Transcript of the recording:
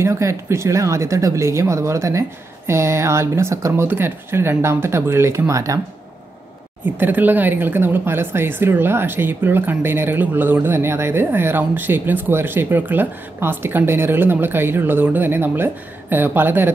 കാറ്റ് ഫിഷുകളെ ആദ്യത്തെ ടബിലേക്കും അതുപോലെ തന്നെ ആൽബിനോ സക്കർമൗത്ത് കാറ്റ് ഫിഷുകൾ രണ്ടാമത്തെ ടബുകളിലേക്കും മാറ്റാം. ഇത്തരത്തിലുള്ള കാര്യങ്ങൾക്ക് നമ്മൾ പല സൈസിലുള്ള ഷേപ്പിലുള്ള കണ്ടെയ്നറുകൾ ഉള്ളതുകൊണ്ട് തന്നെ, അതായത് റൗണ്ട് ഷേപ്പിലും സ്ക്വയർ ഷേപ്പിലൊക്കെയുള്ള പ്ലാസ്റ്റിക് കണ്ടെയ്നറുകൾ നമ്മുടെ കയ്യിലുള്ളത് കൊണ്ട് തന്നെ നമ്മൾ പലതരത്തിലുള്ള